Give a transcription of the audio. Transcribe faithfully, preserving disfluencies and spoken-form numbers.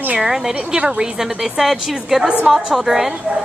Here, and they didn't give a reason, but they said she was good with small children.